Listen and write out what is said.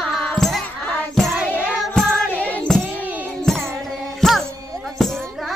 आ जाए।